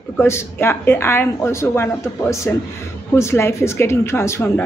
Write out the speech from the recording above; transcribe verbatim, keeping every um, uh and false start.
Because I am also one of the person whose life is getting transformed.